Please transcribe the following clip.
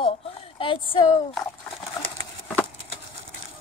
It's so.